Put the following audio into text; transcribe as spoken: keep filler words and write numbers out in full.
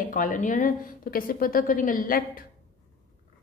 Collinear है, तो कैसे पता करेंगे? लेट।